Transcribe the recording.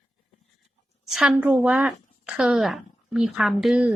ฉันรู้ว่าเธอมีความดื้อ